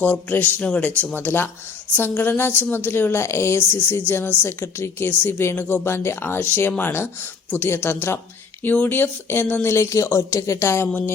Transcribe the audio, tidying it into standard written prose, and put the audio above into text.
കോർപ്പറേഷനുകളുടെ ചുമതല. സംഘടനാ ചുമതലയുള്ള AICC general secretary KC വേണുഗോപാലിന്റെ ആശയമാണ് പുതിയ തന്ത്രം. UDF എന്ന നിലയ്ക്ക് ഒറ്റക്കെട്ടായ.